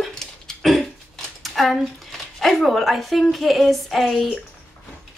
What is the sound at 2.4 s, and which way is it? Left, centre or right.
Speech, centre.